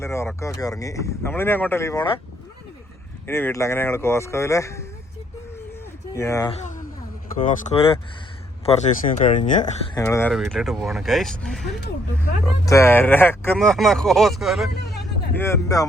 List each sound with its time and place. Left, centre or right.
0.0 s speech: centre
3.2 s speech: centre
6.1 s speech: centre
6.6 s a sound: left
7.4 s speech: left
9.9 s speech: centre
15.4 s speech: centre